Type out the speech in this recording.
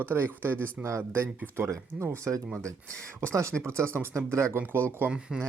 Батареї хватає десь на день-півтори, ну, в середньому на день. Оснащений процесором Snapdragon Qualcomm.